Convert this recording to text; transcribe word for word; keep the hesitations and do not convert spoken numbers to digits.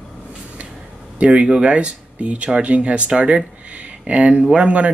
There you go guys, the charging has started. And what I'm gonna